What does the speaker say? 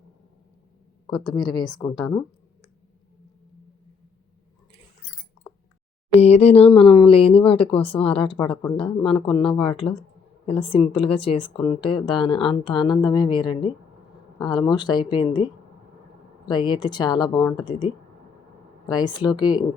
కొత్తిమీర వేసుకుంటాను. ఏదైనా మనం లేని వాటి కోసం ఆరాట పడకుండా మనకున్న వాటిలో ఇలా సింపుల్గా చేసుకుంటే దాని అంత ఆనందమే వేరండి. ఆల్మోస్ట్ అయిపోయింది. ఫ్రై అయితే చాలా బాగుంటుంది ఇది. రైస్లోకి.